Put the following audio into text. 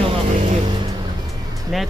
Mga review. Net.